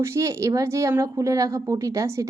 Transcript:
বসিয়ে এবার যে আমরা খুলে রাখা পটিটা সেটা।